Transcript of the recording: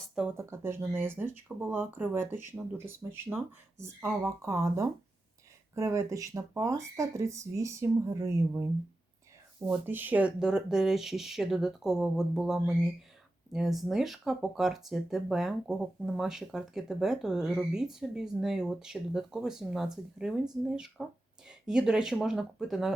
Отака теж на неї знижка була, креветочна, дуже смачна, з авокадо. Креветочна паста 38 гривень. От, і ще, до речі, ще додатково от була мені знижка по картці ТБ. У кого нема ще картки ТБ, то робіть собі з нею. От ще додатково 17 гривень знижка. Її, до речі, можна купити на